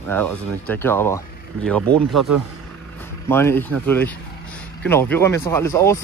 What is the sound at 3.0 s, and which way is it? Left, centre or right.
Speech, centre.